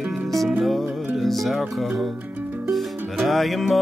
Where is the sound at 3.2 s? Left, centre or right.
Centre.